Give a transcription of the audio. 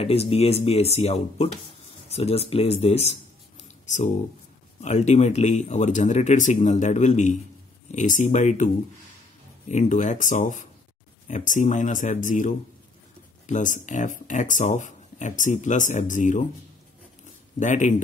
That is DSBSC output. So just place this. So ultimately our generated signal, that will be AC by 2 into X of FC minus F0 plus X of FC plus F0, that into